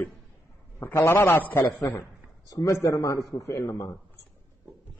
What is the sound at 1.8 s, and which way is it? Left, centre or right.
A man's voice, left.